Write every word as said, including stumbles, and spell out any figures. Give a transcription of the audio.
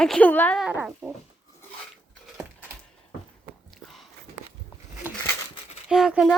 아, 그만하라고. 야, 근데.